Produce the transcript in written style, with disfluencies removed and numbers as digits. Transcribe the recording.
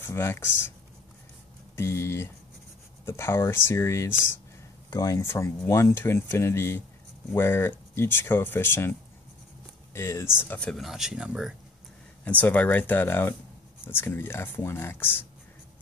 Of x be the power series going from 1 to infinity, where each coefficient is a Fibonacci number. And so if I write that out, that's going to be f1x.